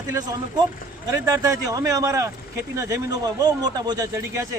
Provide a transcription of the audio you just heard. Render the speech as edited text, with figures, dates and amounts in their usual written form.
લેશો. અમે ખૂબ ખરીદદાર થાય છે. અમે અમારા ખેતીના જમીનો પર બહુ મોટા બોજા ચડી ગયા છે.